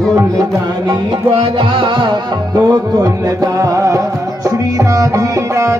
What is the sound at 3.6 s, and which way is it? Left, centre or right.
Music, right.